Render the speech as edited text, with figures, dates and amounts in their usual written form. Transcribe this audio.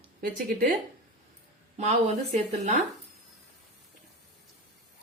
வச்சுக்கிட்டு மாவு வந்து சேர்த்துடலாம்.